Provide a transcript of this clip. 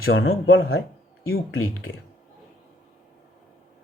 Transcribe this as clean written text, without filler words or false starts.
জনক বলা হয় ইউক্লিডকে।